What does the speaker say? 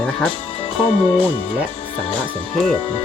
นะครับ ข้อมูลและสารสนเทศนะ